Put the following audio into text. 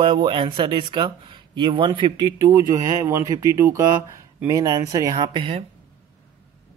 है वो आंसर है इसका। ये 152 जो है, 152 का मेन आंसर यहाँ पे है।